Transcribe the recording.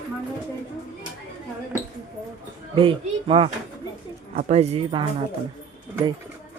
ಬೇ ಮಾ ಅಪ್ಪಾಜಿ ಬಾಣ ಆತನ ಬೇ.